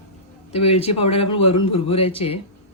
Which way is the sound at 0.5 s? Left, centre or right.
Centre.